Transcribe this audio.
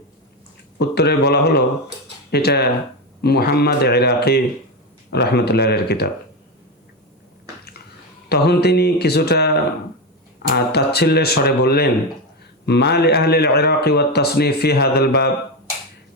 উত্তরে বলা হলো, এটা মুহাম্মদ ইরাকি রহমতুল্লাহের কিতাব। তখন তিনি কিছুটা তাচ্ছিল্যের স্বরে বললেন, মা লি আহলিল ইরাকি ওয়াত তাসনিফ ফি হাদাল বাব।